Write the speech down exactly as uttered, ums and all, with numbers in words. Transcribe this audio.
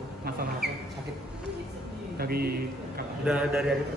Masalah apa? Sakit. Dari kapan? Udah dari hari.